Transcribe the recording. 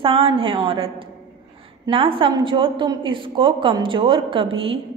शान है औरत। ना समझो तुम इसको कमज़ोर कभी।